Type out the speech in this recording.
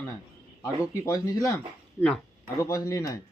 না। আগে কি পয়সা নিয়েছিলাম? না। আগে পয়সা নিয়ে নাই।